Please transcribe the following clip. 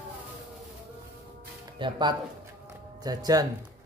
Dapat jajan.